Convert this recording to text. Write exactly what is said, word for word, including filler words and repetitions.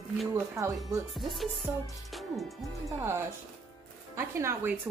View of how it looks. This is so cute. Oh my gosh. I cannot wait to